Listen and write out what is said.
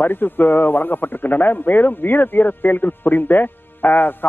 பரிசு வழங்கப்பட்டிருக்கின்றன. மேலும் வீர தீர செயல்கள் புரிந்த